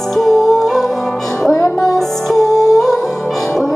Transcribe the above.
Skin, wear my skin.